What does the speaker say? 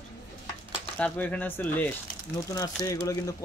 তারপর এখানে আছে লেস, নতুন আসছে, এগুলো কিন্তু।